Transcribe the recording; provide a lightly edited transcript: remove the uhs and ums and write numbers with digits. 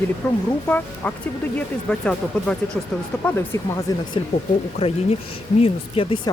Промгрупа. Акції будуть діяти з 20 по 26 листопада у всіх магазинах Сільпо по Україні. Мінус 50.